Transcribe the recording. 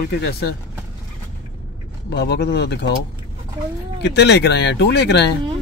के कैसा है बाबा को तो दिखाओ। कितने लेकर आए हैं? 2 लेकर आए हैं।